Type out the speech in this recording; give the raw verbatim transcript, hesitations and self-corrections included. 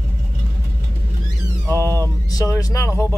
Um, so there's not a whole bunch.